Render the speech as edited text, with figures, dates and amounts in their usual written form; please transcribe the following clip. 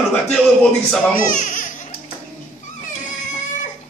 Maloba te oyo ekobikisa bango.